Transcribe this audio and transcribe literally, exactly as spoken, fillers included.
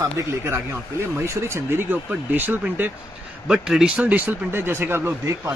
Fabric लेकर आ गया हूँ आपके लिए। महेश्वरी चंदेरी के ऊपर डिजिटल प्रिंट है, but traditional digital print है, जैसे कि आप लोग देख पा।